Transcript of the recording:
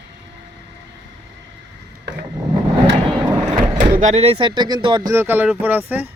তো গাড়ির এই সাইডটা কিন্তু অরিজিনাল কালারের উপর আছে।